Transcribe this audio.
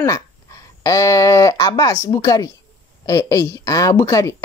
Na Abass Bukari, Bukari.